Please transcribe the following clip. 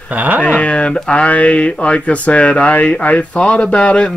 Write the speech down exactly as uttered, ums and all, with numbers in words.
Ah. And I, like I said, I, I thought about it.